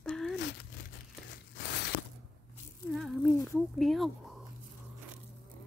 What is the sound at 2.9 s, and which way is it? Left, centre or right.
Speech, centre.